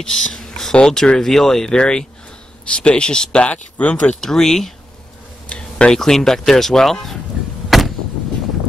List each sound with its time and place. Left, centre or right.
0.0 s a sound: centre
0.8 s speech: centre
4.2 s speech: centre
5.5 s a sound: left
5.9 s speech: centre
7.7 s artillery fire: centre